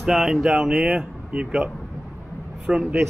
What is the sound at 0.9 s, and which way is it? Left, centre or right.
Speech, centre.